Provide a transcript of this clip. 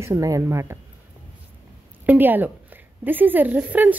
ఉన్నాయన్నమాట ఇండియాలో. This is a reference.